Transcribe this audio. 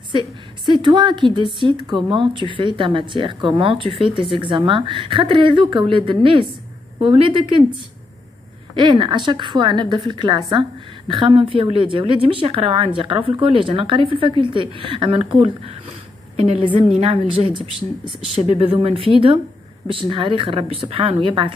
C'est toi qui décides comment tu fais ta matière, comment tu fais tes examens. خاطر هذوك أولاد الناس وولادك انت. أنا à chaque fois نبدا في ال classe نخمم في ولادي، ولادي مش يقراو عندي، يقراو في ال collège، أنا نقري في ال faculté. اما نقول أنا لازمني نعمل جهدي باش الشباب هذوما نفيدهم، باش نهار آخر ربي سبحانه يبعث.